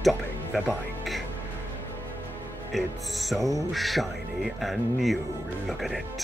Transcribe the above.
Stopping the bike. It's so shiny and new, look at it.